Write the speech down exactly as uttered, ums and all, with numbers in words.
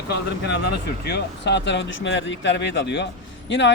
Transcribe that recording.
Kaldırım kenarlarına sürtüyor. Sağ tarafa düşmelerde ilk darbeyi de alıyor. Yine